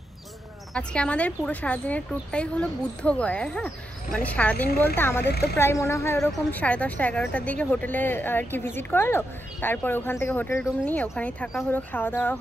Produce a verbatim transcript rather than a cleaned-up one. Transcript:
আজকে আমাদের পুরো সারাদিনের ট্যুরটাই হলো বুদ্ধ গয়ার। হ্যাঁ, মানে সারাদিন বলতে আমাদের তো প্রায় মনে হয় ওরকম সাড়ে দশটা এগারোটার দিকে হোটেলে আর কি ভিজিট করালো, তারপর ওখান থেকে হোটেল রুম নিয়ে ওখানেই থাকা হলো, খাওয়া দাওয়া।